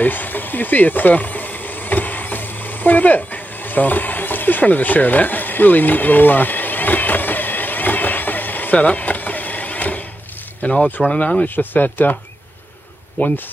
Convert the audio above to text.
You can see it's quite a bit. So just wanted to share that. Really neat little setup. And all it's running on is just that one.